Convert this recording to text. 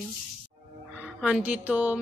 Andito.